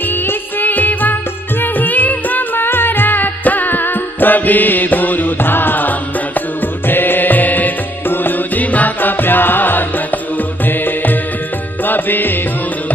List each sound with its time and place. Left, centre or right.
0.1 s music: left